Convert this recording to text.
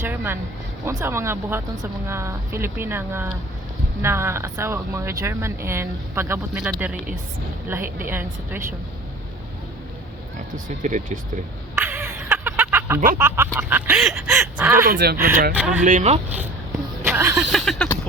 German. Unsa ang mga buhaton sa mga Filipina nga na asawa og mga German and pag-abot nila diri is lahi di ang situation? Ato City Registry. What? What ang problema?